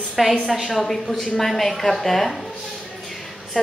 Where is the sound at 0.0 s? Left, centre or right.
Centre.